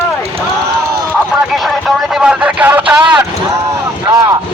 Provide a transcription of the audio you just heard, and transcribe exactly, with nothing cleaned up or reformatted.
আপনারা কি সেই দুর্নীতিবাজদেরকে আরো চান? না।